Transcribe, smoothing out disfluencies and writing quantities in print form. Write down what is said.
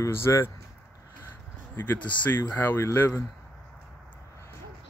Was at. You get to see how we living.